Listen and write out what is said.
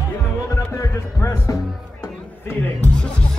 Even the woman up there just breastfeeding.